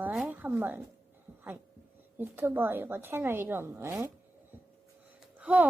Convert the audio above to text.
한번, 아니, 유튜버 이거 채널 이름을.